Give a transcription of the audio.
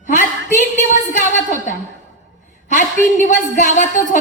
हा 3 दिवस गावात होता, हा 3 दिवस गावातच होता.